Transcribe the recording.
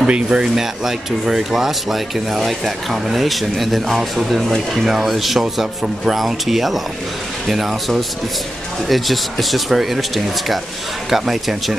Being very matte-like to very gloss-like, and I like that combination. And then also then, like, you know, it shows up from brown to yellow, you know, so it's just very interesting. It's got my attention.